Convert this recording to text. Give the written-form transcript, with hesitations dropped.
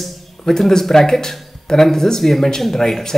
Within this bracket, parenthesis, we have mentioned rider.